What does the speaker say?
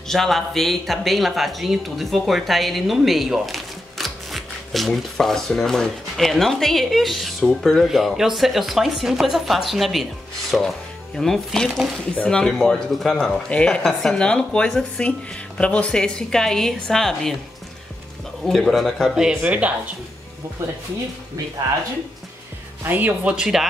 Já lavei, tá bem lavadinho e tudo. E vou cortar ele no meio, ó. É muito fácil, né, mãe? É, não tem... Ixi. Super legal. Eu só ensino coisa fácil, né, Bira? Só. Eu não fico ensinando... É o primórdio do canal. É, ensinando coisa assim, pra vocês ficar aí, sabe? Quebrando a cabeça. É verdade. Vou por aqui, metade. Aí eu vou tirar.